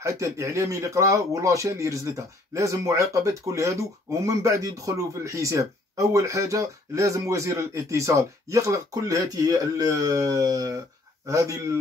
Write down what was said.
حتى الإعلامي اللي قراها و la chaîne اللي رزلتها. لازم معاقبة كل هذو ومن بعد يدخلوا في الحساب. أول حاجة لازم وزير الاتصال يغلق كل هذه.